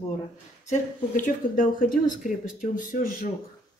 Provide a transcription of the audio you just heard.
Церковь Пугачев, когда уходил из крепости, он все сжег.